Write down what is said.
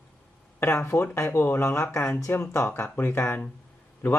Adafruit IO รองรับการเชื่อมต่อกับบริการ หรือว่า